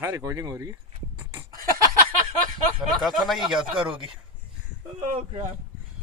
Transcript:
हाँ, रिकॉर्डिंग हो रही है। मैंने कहा था ना ये यादगार होगी। Oh crap.